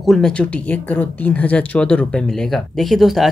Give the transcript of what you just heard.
कुल मैच्योरिटी 1,03,014 रुपये मिलेगा। देखिए दोस्त, आज।